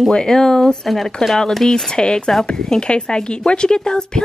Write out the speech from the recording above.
What else? I got to cut all of these tags off in case I get, where'd you get those